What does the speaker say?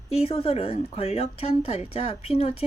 이 소설은 권력 찬탈자 피노체.